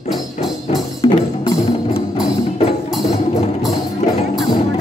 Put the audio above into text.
(no speech)